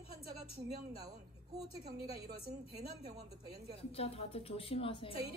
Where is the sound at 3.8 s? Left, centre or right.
Left.